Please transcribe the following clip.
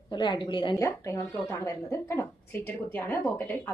നല്ല അടിപൊളി തന്നെ റയോൺ ക്ലോത്ത് ആണ് വരുന്നത് കണ്ടോ. സ്ലിറ്റഡ് കുർത്തിയാണ്. പോക്കറ്റ്.